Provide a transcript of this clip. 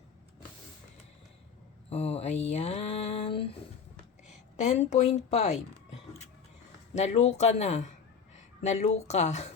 Oh, ayan. 10.5. Naluka na. Naluka.